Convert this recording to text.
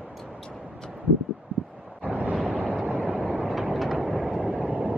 (no speech)